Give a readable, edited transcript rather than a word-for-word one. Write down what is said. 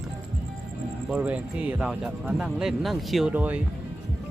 บริเวณที่เราจะมานั่งเล่นนั่งชิลโดย